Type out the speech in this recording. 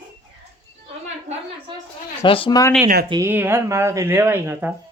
અમારા ઘરના સસ ઓલા. ચશ્માની નથી યાર, મારાથી લેવાય નતા.